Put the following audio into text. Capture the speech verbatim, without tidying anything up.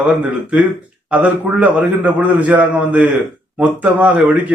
கவர்ந்தெழுத்து அதற்குள்ள வருகின்ற பொழுது என்ன செய்றாங்க வந்து மொத்தமாக வெடிக்க.